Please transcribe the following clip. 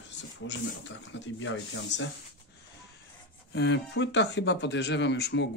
Położymy o tak na tej białej piance. Płyta chyba, podejrzewam, już mogła.